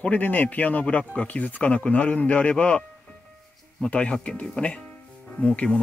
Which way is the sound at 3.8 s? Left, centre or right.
Left.